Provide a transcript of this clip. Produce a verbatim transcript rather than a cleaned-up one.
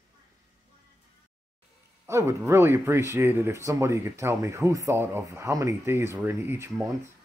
I would really appreciate it if somebody could tell me who thought of how many days were in each month.